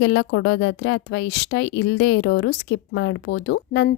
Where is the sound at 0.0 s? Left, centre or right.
Left.